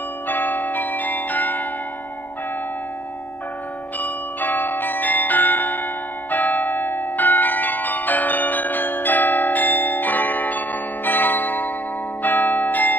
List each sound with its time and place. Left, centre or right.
0.3 s change ringing: left
4.0 s change ringing: left